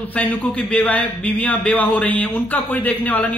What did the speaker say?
सैनिकों की बीवियां बेवा हो रही हैं, उनका कोई देखने वाला नहीं।